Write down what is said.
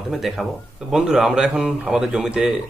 মাধ্যমে দেখাবো। তো বন্ধুরা, আমরা এখন আমাদের জমিতে